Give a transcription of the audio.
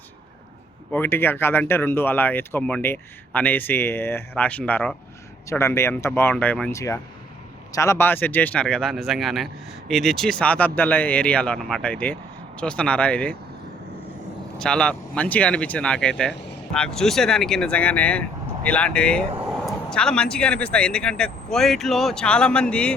ఒకటి కాదంటే రెండు అలా ఎత్తుకోండి అనేసి రాసి. చూడండి ఎంత బాగుంటాయి, మంచిగా చాలా బాగా సెట్ చేసినారు కదా నిజంగానే. ఇది వచ్చి సాతబ్దల ఏరియాలో అనమాట. ఇది చూస్తున్నారా, ఇది చాలా మంచిగా అనిపించింది నాకైతే. నాకు చూసేదానికి నిజంగానే ఇలాంటివి చాలా మంచిగా అనిపిస్తాయి. ఎందుకంటే కువైట్లో చాలామంది.